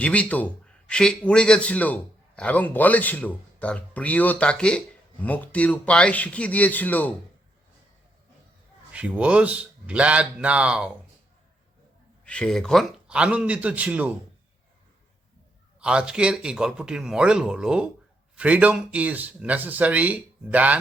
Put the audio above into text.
জীবিত। সে উড়ে গেছিল এবং বলেছিল তার প্রিয় তাকে মুক্তির উপায় শিখিয়ে দিয়েছিল। She was glad now. সে এখন আনন্দিত ছিল। আজকের এই গল্পটির মরাল হলো, freedom is necessary than.